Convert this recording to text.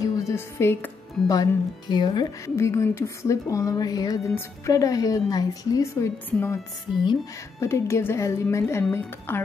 Use this fake bun here. We're going to flip all our hair, then spread our hair nicely so it's not seen, but it gives an element and make our